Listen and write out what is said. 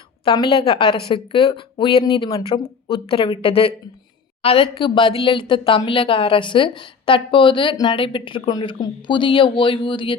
தமிழக அரசுக்கு உயர்நீதிமன்றம் உத்தரவிட்டது. அதற்கு பதிலளித்த தமிழக அரசு, தற்போது நடைபெற்று கொண்டிருக்கும் புதிய ஓய்வூதிய.